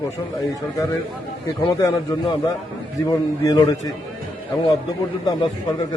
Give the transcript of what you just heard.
ফসল। এই সরকারের কে ক্ষমতায় আনার জন্য আমরা জীবন দিয়ে লড়েছি এবং অদ্য পর্যন্ত আমরা সরকারকে।